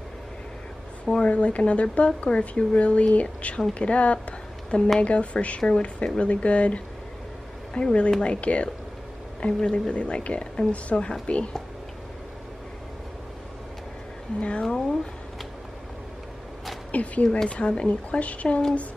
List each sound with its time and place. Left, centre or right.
1.2 s a woman's voice: left
10.7 s a woman's voice: left
14.6 s speech: centre
16.9 s a woman's voice: left